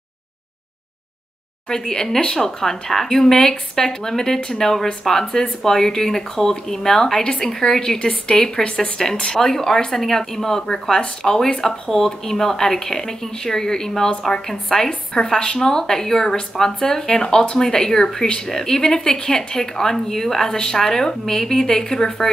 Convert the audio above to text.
For the initial contact, you may expect limited to no responses while you're doing the cold email. I just encourage you to stay persistent. While you are sending out email requests, always uphold email etiquette, making sure your emails are concise, professional, that you're responsive, and ultimately that you're appreciative. Even if they can't take on you as a shadow, maybe they could refer